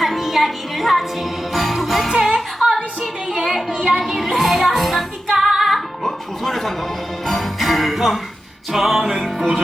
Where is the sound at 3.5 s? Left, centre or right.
Centre.